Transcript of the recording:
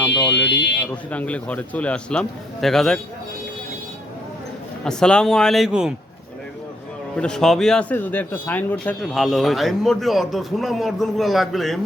আমরা অলরেডি রশিদ আঙ্কেলের ঘরে চলে আসলাম, দেখা যাক। আসসালামু আলাইকুম। এটা সবই আছে, যদি একটা সাইনবোর্ড থাকলে ভালো হতো। সাইনবোর্ড দিয়ে অত সুনাম অর্জন করা লাগবে না।